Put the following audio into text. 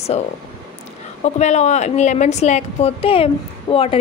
So ఒకవేళ lemons లేకపోతే water.